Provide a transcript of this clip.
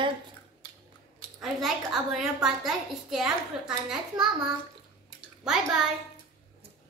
Like، abonner، partage، اشتراك في قناة ماما. Bye bye.